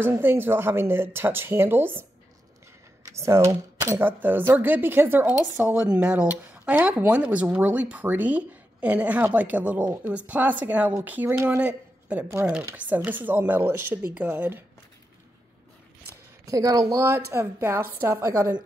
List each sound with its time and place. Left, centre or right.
0.0 s speech: right
4.2 s a woman's voice: right
12.3 s a woman's voice: right
16.4 s speech: right
17.0 s a woman's voice: right